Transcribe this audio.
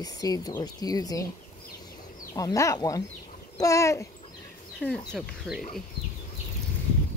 Seeds worth using on that one, but it's so pretty.